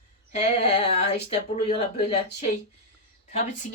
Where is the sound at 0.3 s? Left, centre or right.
Left.